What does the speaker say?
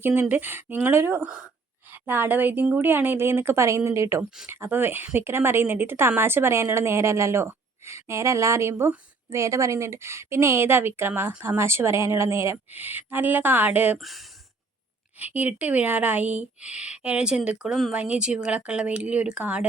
ചോദിക്കുന്നുണ്ട്, നിങ്ങളൊരു ലാടവൈദ്യം കൂടിയാണല്ലേ എന്നൊക്കെ പറയുന്നുണ്ട് കേട്ടോ. അപ്പോൾ വിക്രം പറയുന്നുണ്ട്, ഇത് തമാശ പറയാനുള്ള നേരമല്ലല്ലോ, നേരമല്ല അറിയുമ്പോൾ വേദ പറയുന്നുണ്ട്, പിന്നെ ഏതാ വിക്രമ തമാശ പറയാനുള്ള നേരം? നല്ല കാട്, ഇരുട്ട് വീഴാറായി, ഇഴജന്തുക്കളും വന്യജീവികളൊക്കെ ഉള്ള വലിയൊരു കാട്.